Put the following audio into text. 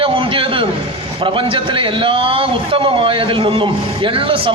മുന്തിയത്? പ്രപഞ്ചത്തിലെ എല്ലാ ഉത്തമമായതിൽ നിന്നും എള്ള്.